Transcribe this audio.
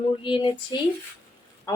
মুরগি এনেছি।